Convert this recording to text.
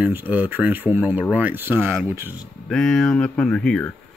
transformer on the right side, which is down up under here.